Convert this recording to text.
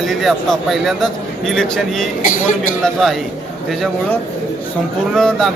आलेली आता पहिल्यांदाच इलेक्शन ही मनमिलनाचं आहे, त्याच्यामुळं संपूर्ण.